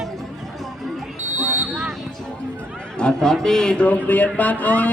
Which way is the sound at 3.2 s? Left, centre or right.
Centre.